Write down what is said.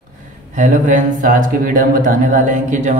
Hello friends, आज के video में बताने वाले हैं कि जो।